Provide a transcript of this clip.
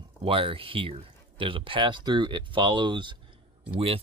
wire here. There's a pass through, it follows with.